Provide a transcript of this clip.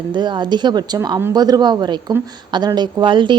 அதிகபட்சம் 50 ரூபா வரைக்கும் அதனுடைய குவாலிட்டி.